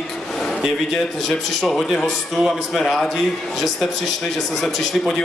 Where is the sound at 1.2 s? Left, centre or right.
Centre.